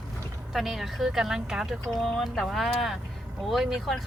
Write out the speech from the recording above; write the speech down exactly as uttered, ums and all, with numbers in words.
ตอนนี้ก็คือกำลังกลับทุกคน แต่ว่า โอ้ยมีคน